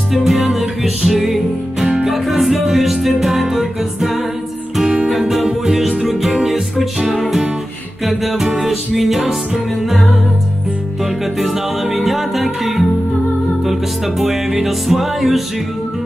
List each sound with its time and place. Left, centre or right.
0.1 s music: centre
4.8 s music: right
5.3 s music: centre
11.3 s music: centre
14.2 s music: centre